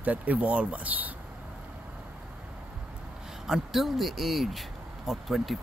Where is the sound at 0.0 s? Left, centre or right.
Right.